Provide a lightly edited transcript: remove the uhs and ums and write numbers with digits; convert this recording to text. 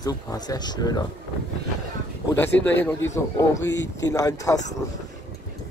Super, sehr schöner. Und da sind ja hier noch diese originalen Tassen.